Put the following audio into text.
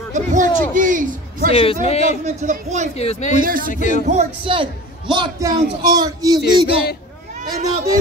The Portuguese pressured their government to the point where their Supreme Court said lockdowns are illegal. And now they